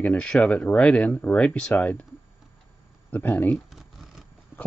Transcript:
You're going to shove it right in, right beside the penny.